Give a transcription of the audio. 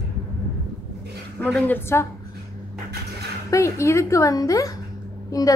முடிஞ்சிருச்சா? இப்போ இதுக்கு வந்து இந்த